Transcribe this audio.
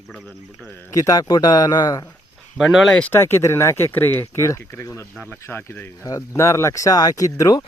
ಬಿಡೋದು ಅಂದ್ಬಿಟ್ಟು. ಕಿತ್ತಾಕ್ಬಿಟ್ಟನ. ಬಂಡವಾಳ ಎಷ್ಟು ಹಾಕಿದ್ರಿ 4 ಎಕರೆಗೆ? ಕೀಡ ಎಕರೆಗೆ ಒಂದು 16 ಲಕ್ಷ ಹಾಕಿದೆ ಈಗ. 16 ಲಕ್ಷ ಹಾಕಿದ್ರು.